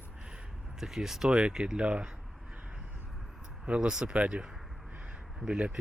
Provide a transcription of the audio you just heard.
Такі стояки для велосипедів біля.